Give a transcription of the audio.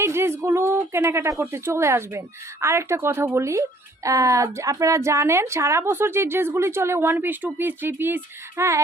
এই ড্রেসগুলো কেনাকাটা করতে চলে আসবেন। আর একটা কথা বলি, আপনারা জানেন সারা বছর যে ড্রেসগুলি চলে 1 piece, 2 piece, 3 piece, হ্যাঁ।